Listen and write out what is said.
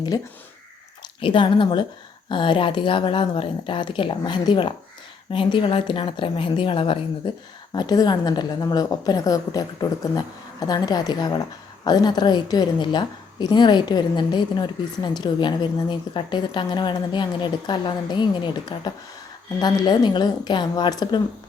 ഇതാണ് നമ്മൾ രാധികാ വള എന്ന് പറയുന്നത്. രാധികയല്ല, മെഹന്തി വള. മെഹന്തി വള ഇതിനാണ് അത്രയും മെഹന്തി വള പറയുന്നത്. മറ്റേത് കാണുന്നുണ്ടല്ലോ നമ്മൾ ഒപ്പനൊക്കെ കുട്ടികൾക്ക് ഇട്ട് കൊടുക്കുന്ന, അതാണ് രാധികാ വള. അതിനത്ര റേറ്റ് വരുന്നില്ല. ഇതിന് റേറ്റ് വരുന്നുണ്ട്. ഇതിനൊരു പീസിന് 5 രൂപയാണ് വരുന്നത്. നിങ്ങൾക്ക് കട്ട് ചെയ്തിട്ട് അങ്ങനെ വേണമെന്നുണ്ടെങ്കിൽ അങ്ങനെ എടുക്കാം, അല്ലാന്നുണ്ടെങ്കിൽ ഇങ്ങനെ എടുക്കാം കേട്ടോ. എന്താണെന്നുള്ളത് നിങ്ങൾ വാട്സപ്പിലും.